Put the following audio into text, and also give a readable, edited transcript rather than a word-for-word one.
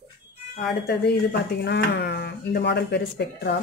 அடுத்தது இது பார்த்திங்கன்னா இந்த மாடல் பேர் ஸ்பெக்ட்ரா.